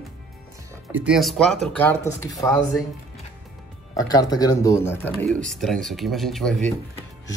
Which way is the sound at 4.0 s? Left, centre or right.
Centre.